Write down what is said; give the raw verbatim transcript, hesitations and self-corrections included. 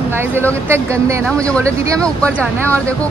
Guys ये लोग इतने गंदे हैं ना, मुझे बोले दीदी हमें ऊपर जाना है, और देखो।